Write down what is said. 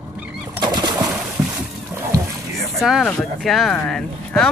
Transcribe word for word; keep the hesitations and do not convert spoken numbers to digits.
Son of a gun.